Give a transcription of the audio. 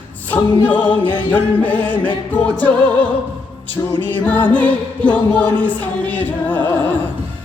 성령의 열매 맺고자 주님 안에 영원히 살리라.